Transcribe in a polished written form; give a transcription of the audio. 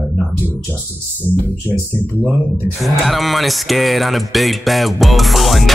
Not do it justice. Let me know what you guys think below, and thanks for watching. Got 'em running scared, I'm the big bad wolf.